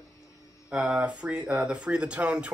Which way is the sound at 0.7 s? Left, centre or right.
Centre.